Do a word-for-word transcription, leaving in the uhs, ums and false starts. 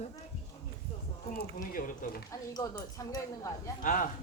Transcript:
그거 뭐 보는 게 어렵다고. 아니, 이거 너 잠겨 있는 거 아니야? 아.